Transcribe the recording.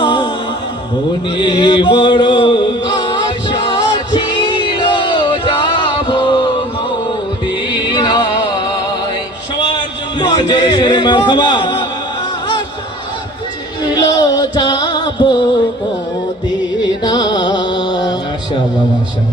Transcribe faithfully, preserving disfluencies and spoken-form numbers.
মনে বড় আশা ছিল যাব মদিনায়। সবার জন্য জোরে সোরে মারহাবা। ছিল যাব মদিনা। মাশাআল্লাহ, মাশাআল্লাহ।